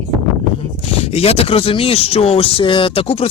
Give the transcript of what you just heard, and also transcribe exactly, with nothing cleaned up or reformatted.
І я так розумію, що ось е, таку.